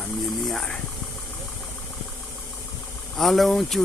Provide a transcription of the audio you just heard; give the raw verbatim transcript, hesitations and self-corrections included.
မြင်နေရတယ်အားလုံးကြို။